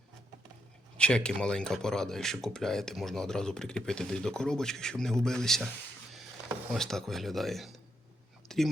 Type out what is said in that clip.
Чеки, маленька порада, якщо купляєте, можна одразу прикріпити десь до коробочки, щоб не губилися. Ось так виглядає.